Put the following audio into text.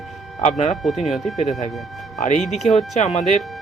আপনারা প্রতিনিয়তই পেতে থাকবেন। আর এই দিকে হচ্ছে আমাদের।